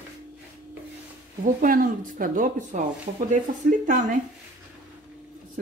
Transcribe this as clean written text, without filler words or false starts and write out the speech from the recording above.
Eu vou pôr no liquidificador, pessoal, pra poder facilitar, né?